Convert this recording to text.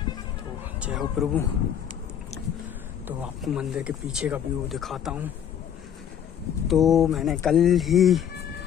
तो जय हो प्रभु। तो आपको मंदिर के पीछे का व्यू दिखाता हूँ। तो मैंने कल ही